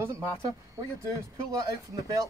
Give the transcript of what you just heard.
Doesn't matter. What you do is pull that out from the belt.